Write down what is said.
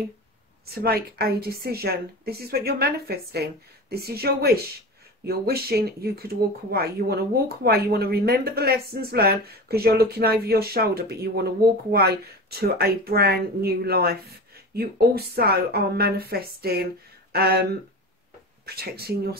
To make a decision. This is what you're manifesting. This is your wish. You're wishing you could walk away. You want to walk away. You want to remember the lessons learned because you're looking over your shoulder, but you want to walk away to a brand new life. You also are manifesting protecting your